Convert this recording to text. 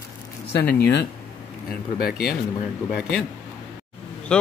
Sending unit and put it back in, and then we're going to go back in. So